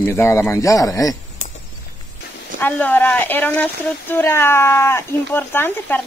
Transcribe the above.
Mi dava da mangiare, eh? Allora, era una struttura importante per